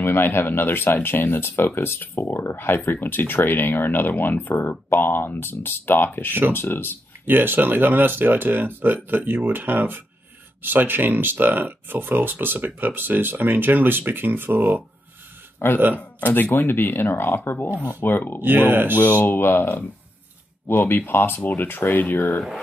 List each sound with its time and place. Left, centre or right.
0.0 s speech: left
7.2 s speech: right
15.6 s speech: left
18.4 s speech: right
19.2 s speech: left